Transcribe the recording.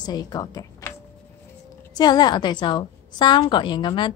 四角嘅。之後呢，我哋就三角形咁樣。